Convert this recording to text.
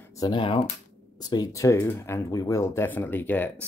So now, speed 2, and we will definitely get